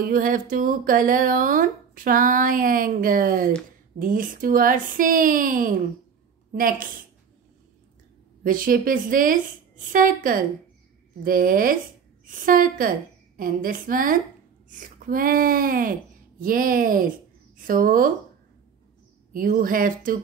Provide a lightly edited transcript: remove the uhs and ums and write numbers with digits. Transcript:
You have to color on triangle. These two are same. Next. Which shape is this? Circle. This circle. And this one square. Yes. So you have to